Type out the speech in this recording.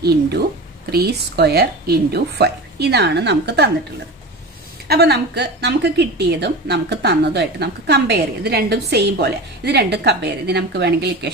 Into 3 square into 5. ഇതാണ് നമുക്ക് തന്നിട്ടുള്ളത്. അപ്പൊ നമുക്ക് കിട്ടിയതും നമുക്ക് തന്നതുമായിട്ട് നമുക്ക് കമ്പയർ ചെയ്യാം. ഇത് രണ്ടും സെയിം പോലെ, ഇത് രണ്ടും കമ്പയർ ചെയ്ത് നമുക്ക് വേണമെങ്കിൽ ഇക്വേഷൻ.